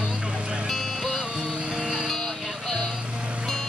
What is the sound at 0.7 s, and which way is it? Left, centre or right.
Music, centre.